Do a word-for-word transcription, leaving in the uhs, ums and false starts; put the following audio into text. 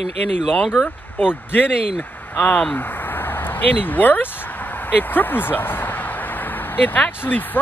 Any longer or getting um, any worse, it cripples us. It actually